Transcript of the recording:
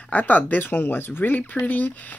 I thought this one was really pretty.